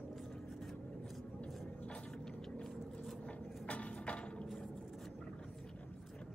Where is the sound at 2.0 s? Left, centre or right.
Centre.